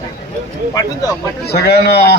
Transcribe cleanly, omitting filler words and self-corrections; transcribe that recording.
सगळ्यांना.